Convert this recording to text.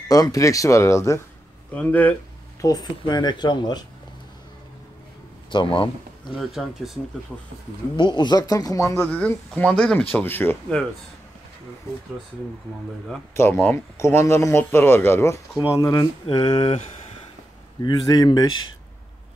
Ön pleksi var herhalde. Önde toz tutmayan ekran var. Tamam. Ön ekran kesinlikle toz tutmuyor. Bu uzaktan kumanda dedin. Kumandayla mı çalışıyor? Evet. Ultra slim bir kumandayla. Tamam. Kumandanın modları var galiba. Kumandanın %25.